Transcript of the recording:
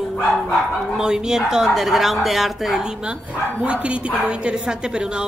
Un movimiento underground de arte de Lima, muy crítico, muy interesante, pero una